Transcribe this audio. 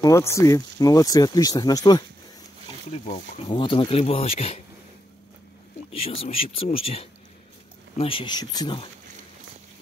Молодцы, молодцы, отлично. На что? Колебалку. Вот она, колебалочка. Сейчас вы щипцы можете. На, сейчас щипцы дам.